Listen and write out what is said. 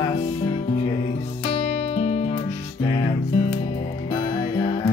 My suitcase, she stands before my eyes.